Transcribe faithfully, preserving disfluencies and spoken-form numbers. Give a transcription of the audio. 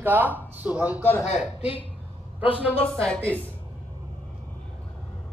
का शुभंकर है। ठीक, प्रश्न नंबर सैंतीस।